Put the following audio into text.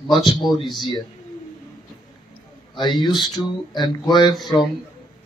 Much more easier. I used to enquire from